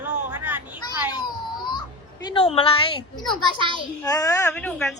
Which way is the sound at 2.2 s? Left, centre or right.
Centre.